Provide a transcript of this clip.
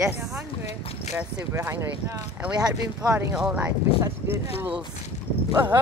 Yes. We are hungry. We are super hungry. Yeah. And we had been partying all night with such good fools.